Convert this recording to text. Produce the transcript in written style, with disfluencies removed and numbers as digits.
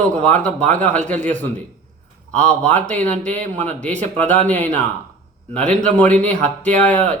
ఒక వార్త బాగా హల్చల్ చేస్తుంది. ఆ వార్త ఏంటంటే మన దేశ ప్రధాని అయిన నరేంద్ర మోడీని హత్య.